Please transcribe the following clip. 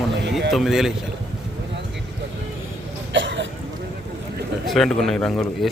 ఉన్నాయి. 9,000 వేశారు. ఎక్సలెంట్గా ఉన్నాయి రంగులు.